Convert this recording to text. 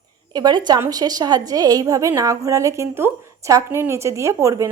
এবারে চামচের সাহায্যে এইভাবে না ঘোরালে কিন্তু ছাঁকনির নিচে দিয়ে পড়বে না।